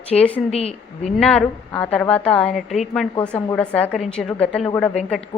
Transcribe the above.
చేసింది విన్నారు. ఆ తర్వాత ఆయన ట్రీట్మెంట్ కోసం కూడా సహకరించారు. గతంలో కూడా వెంకట్కు.